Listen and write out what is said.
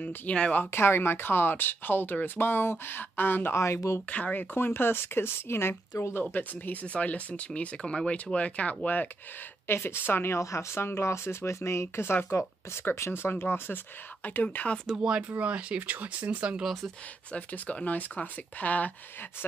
You know, I'll carry my card holder as well, and I will carry a coin purse because, you know, they're all little bits and pieces. I listen to music on my way to work, at work. If it's sunny, I'll have sunglasses with me because I've got prescription sunglasses. I don't have the wide variety of choice in sunglasses, so I've just got a nice classic pair. So